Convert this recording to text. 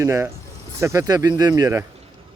Yine sepete bindiğim yere.